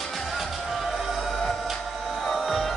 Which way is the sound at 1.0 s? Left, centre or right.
Centre.